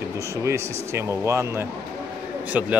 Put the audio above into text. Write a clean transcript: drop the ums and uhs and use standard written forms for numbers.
Душевые системы, ванны. Все для